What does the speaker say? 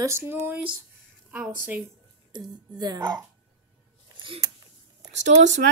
This noise, I'll save them. Stores.